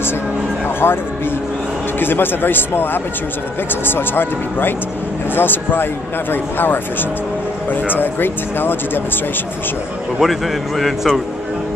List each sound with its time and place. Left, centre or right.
0.8 s speech: left
10.1 s a man's voice: centre